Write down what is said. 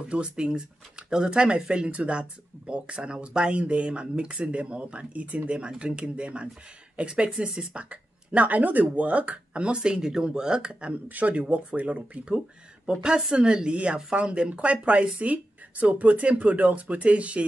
Those things. There was a time I fell into that box and I was buying them and mixing them up and eating them and drinking them and expecting six pack. Now, I know they work. I'm not saying they don't work. I'm sure they work for a lot of people. But personally, I found them quite pricey. So protein products, protein shakes.